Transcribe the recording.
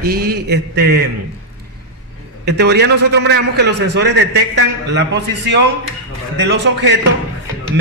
Y en teoría nosotros manejamos que los sensores detectan la posición de los objetos.